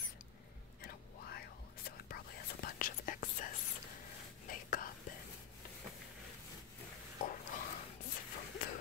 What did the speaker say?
In a while, so it probably has a bunch of excess makeup and crumbs from food.